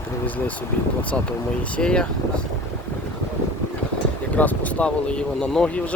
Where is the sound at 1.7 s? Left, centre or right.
Centre.